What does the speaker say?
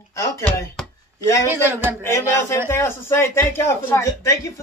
Okay. Yeah. He's a little grumpy right now, Anybody else have anything else to say? Thank y'all for the thank you for.